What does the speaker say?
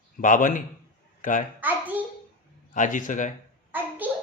बाबांनी काय? आजी. आजीचं काय? आजी.